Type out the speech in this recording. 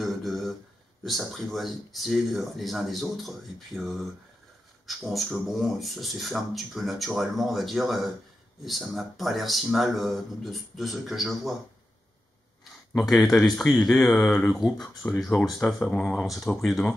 De s'apprivoiser les uns des autres. Et puis, je pense que bon, ça s'est fait un petit peu naturellement, on va dire, et ça m'a pas l'air si mal de ce que je vois. Dans quel état d'esprit il est, le groupe, soit les joueurs ou le staff, avant cette reprise demain?